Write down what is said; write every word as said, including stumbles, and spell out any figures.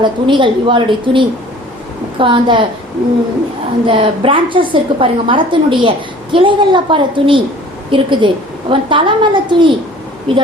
துணிகள், இவாளுடைய துணி, அந்த ம், அந்த பிரான்ச்சஸ் இருக்கு பாருங்க, மரத்தினுடைய கிளைகள்ல பாரு துணி இருக்குது, அவன் தலை மேல துணி.